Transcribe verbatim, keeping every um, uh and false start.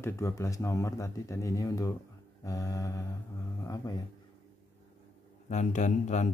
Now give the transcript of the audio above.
Ada dua belas nomor tadi, dan ini untuk uh, apa ya, rundown rundown.